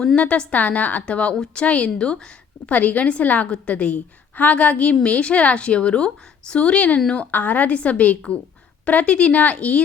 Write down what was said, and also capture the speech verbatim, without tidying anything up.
ಉನ್ನತ ಸ್ಥಾನ ಅಥವಾ ಉಚ್ಚ ಎಂದು ಪರಿಗಣಿಸಲಾಗುತ್ತದೆ. ಹಾಗಾಗಿ ಮೇಷರಾಶಿಯವರು ಸೂರ್ಯನನ್ನು ಆರಾಧಿಸಬೇಕು. ಪ್ರತಿದಿನ ಈ.